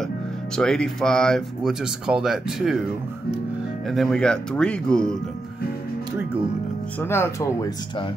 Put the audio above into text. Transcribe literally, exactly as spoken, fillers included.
So eighty-five, we'll just call that two. And then we got three gulden. Three gulden. So not a total waste of time.